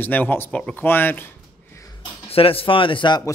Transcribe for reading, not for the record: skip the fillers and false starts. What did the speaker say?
There's no hotspot required. So let's fire this up. We'll